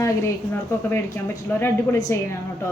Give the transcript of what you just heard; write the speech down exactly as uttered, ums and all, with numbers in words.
ആഗ്രഹിക്കുന്നവർക്കൊക്കെ മേടിക്കാൻ പറ്റുള്ള ഒരു അടിപൊളി ചെയിനാണ് കേട്ടോ.